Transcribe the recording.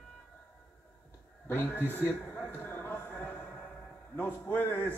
27. Nos puede.